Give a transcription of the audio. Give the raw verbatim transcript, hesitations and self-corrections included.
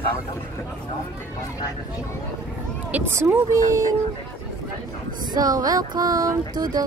It's moving! So, welcome to the